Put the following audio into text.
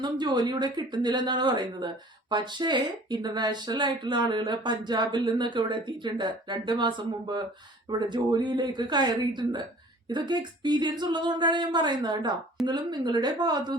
ജോലി ഇവിടെ കിട്ടുന്നില്ലെന്നാണ് പറയുന്നത്. പക്ഷേ ഇന്റർനാഷണൽ ആയിട്ടുള്ള ആളുകൾ പഞ്ചാബിൽ നിന്നൊക്കെ ഇവിടെ എത്തിയിട്ടുണ്ട്. 2 മാസം മുമ്പ് ഇവിടെ ജോലിയിലേക്ക് കയറിയിട്ടുണ്ട്. ഇതൊക്കെ എക്സ്പീരിയൻസ് ഉള്ളത് കൊണ്ടാണ് ഞാൻ പറയുന്നത് കേട്ടോ. നിങ്ങളും നിങ്ങളുടെ ഭാഗത്തു.